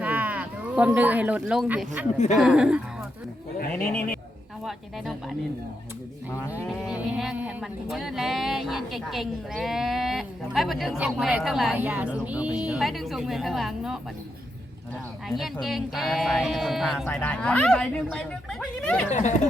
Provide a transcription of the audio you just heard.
ความดื้อให้ลดลงสิ นี่นี่นี่ เอาว่าจะได้น้องบัดนี้ มา มีแห้งให้มันยืดแล้วเฮียนเก่งๆแล้วไปบ่ดึงส่งแม่ข้างหลังไปดึงส่งแม่ข้างหลังเนาะบัดนี้ หาเฮียนเก่ง ใส่ใส่ได้ ใบหนึ่งใบหนึ่งใบหนึ่ง